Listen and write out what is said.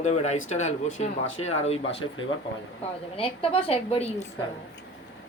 আমি রাইসটা ঢালবো, সেই বাঁশে আর ওই বাঁশের ফ্লেভার পাওয়া যাবে না। পাওয়া যাবে না। একটা বাঁশ একবারই ইউজ করা হয়।